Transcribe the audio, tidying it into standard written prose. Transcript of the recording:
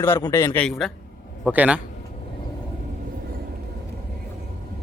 వరకు ఉంటాయి వెనక కూడా. ఓకేనా?